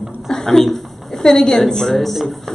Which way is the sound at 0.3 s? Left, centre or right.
Centre.